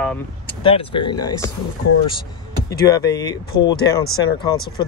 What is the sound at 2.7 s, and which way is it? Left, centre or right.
Speech, centre.